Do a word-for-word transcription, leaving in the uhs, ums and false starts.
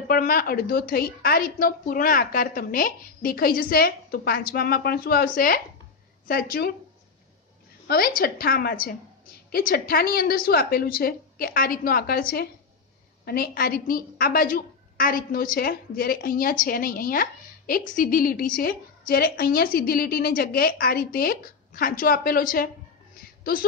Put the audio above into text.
દર્પણમાં અડધો થઈ આ રીતનો પૂર્ણ આકાર તમને દેખાઈ જશે. તો પાંચમામાં પણ શું આવશે? સાચું. હવે છઠ્ઠામાં છે કે છઠ્ઠાની અંદર શું આપેલું છે કે આ રીતનો આકાર છે અને આ રીતની આ બાજુ આ રીતનો છે, જ્યારે અહીંયા છે નહીં, અહીંયા એક સીધી લીટી છે, જ્યારે અહીંયા સીધી લીટીની જગ્યાએ આ રીતે એક ખાંચો આપેલો છે. તો શું